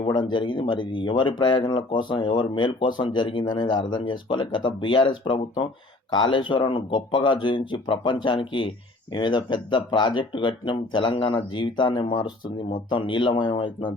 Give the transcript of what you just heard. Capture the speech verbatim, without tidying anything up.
ఇవ్వడం జరిగింది. మరి ఇది ఎవరి ప్రయోజనాల కోసం, ఎవరి మేలు కోసం జరిగింది అనేది అర్థం చేసుకోవాలి. గత బీఆర్ఎస్ ప్రభుత్వం కాళేశ్వరం గొప్పగా చూపించి ప్రపంచానికి మేమేదో పెద్ద ప్రాజెక్టు కట్టినాం, తెలంగాణ జీవితాన్ని మారుస్తుంది, మొత్తం నీళ్ళమయం అవుతుందని.